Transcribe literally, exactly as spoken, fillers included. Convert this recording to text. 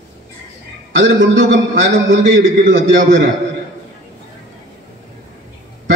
അതിന് മുൻതൂക്കം, അതിന് മുൻകൈ എടുക്കേണ്ടത് അധ്യാപകരാണ്.